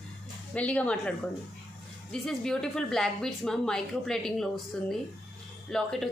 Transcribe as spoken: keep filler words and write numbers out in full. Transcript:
మెల్లిగా మాట్లాడుకోండి. This is beautiful black beads, ma'am. Micro ప్లేటింగ్లో వస్తుంది. లాకెట్.